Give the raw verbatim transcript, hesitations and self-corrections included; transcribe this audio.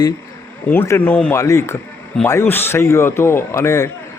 ઊંટનો માલિક માયુસ થઈ ગયો હતો અને.